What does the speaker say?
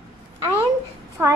I am 5.